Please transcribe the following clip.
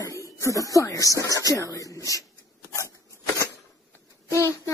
Ready for the fire sauce challenge.